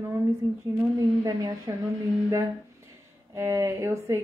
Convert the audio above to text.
Me sentindo linda, me achando linda. Eu sei.